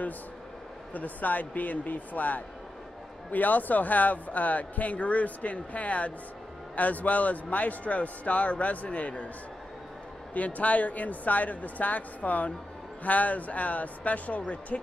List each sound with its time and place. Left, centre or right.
0.9 s speech: left
10.3 s speech: left